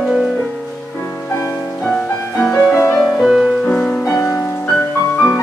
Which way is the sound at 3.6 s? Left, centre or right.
Centre.